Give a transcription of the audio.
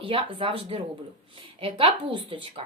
Я завжди роблю. Капусточка.